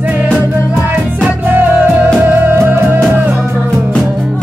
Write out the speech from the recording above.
Till the lights are blue.